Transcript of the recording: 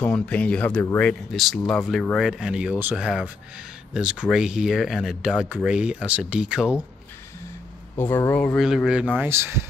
Tone paint. You have the red, this lovely red, and you also have this gray here and a dark gray as a decal. Overall, really, really nice.